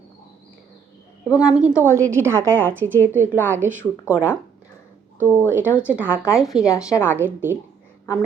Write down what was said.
এবং আমি কিন্তু অলরেডি ঢাকায় আছি, যেহেতু এগুলো আগে শ্যুট করা। তো এটা হচ্ছে ঢাকায় ফিরে আসার আগের দিন। আমরা।